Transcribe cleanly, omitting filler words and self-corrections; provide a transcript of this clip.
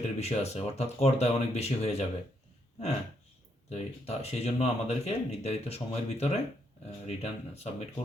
বিষয় আছে, অর্থাৎ কর দায় অনেক বেশি হয়ে যাবে। হ্যাঁ, তো সেই জন্য আমাদেরকে নির্ধারিত সময়ের ভিতরে রিটার্ন সাবমিট।